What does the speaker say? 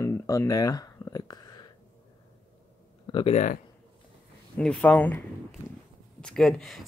On there. Like, look at that. New phone. It's good.